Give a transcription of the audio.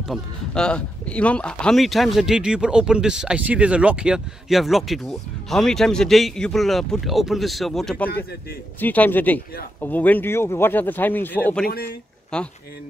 Pump. Imam, how many times a day do you open this? I see there's a lock here. You have locked it. How many times a day you open this water pump here? Times a day. 3 times a day. Yeah. When do you open? What are the timings for opening? Morning, huh? In